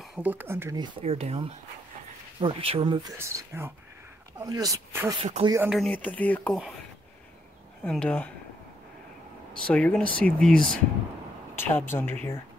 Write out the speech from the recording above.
Look underneath the Airdam in order to remove this. Now, I'm just perfectly underneath the vehicle. And so you're going to see these tabs under here.